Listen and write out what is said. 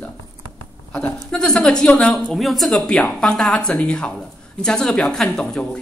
好的，那这三个肌肉呢，我们用这个表帮大家整理好了，你只要这个表看懂就 OK。